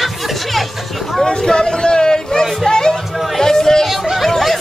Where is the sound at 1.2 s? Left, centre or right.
Left.